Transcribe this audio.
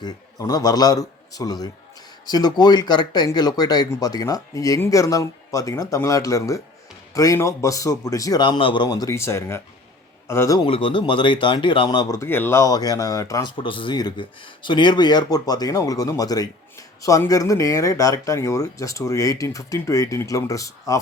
அப்படின்னு தான் வரலாறு சொல்லுது. ஸோ இந்த கோயில் கரெக்டாக எங்கே லொக்கேட் ஆகிருக்குன்னு பார்த்தீங்கன்னா, நீங்கள் எங்கே இருந்தாலும் பார்த்தீங்கன்னா தமிழ்நாட்டிலேருந்து ட்ரெயினோ பஸ்ஸோ பிடிச்சி ராமநாதபுரம் வந்து ரீச் ஆயிருங்க. அதாவது உங்களுக்கு வந்து மதுரை தாண்டி ராமநாதபுரத்துக்கு எல்லா வகையான டிரான்ஸ்போர்ட் வசதியும் இருக்குது. So nearby airport பார்த்தீங்கன்னா உங்களுக்கு வந்து மதுரை. ஸோ அங்கேருந்து நேரே டேரெக்டாக நீங்கள் ஒரு ஜஸ்ட் ஒரு 15 to 18 kilometres.